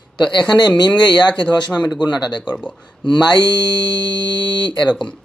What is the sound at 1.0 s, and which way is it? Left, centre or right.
Speech, left.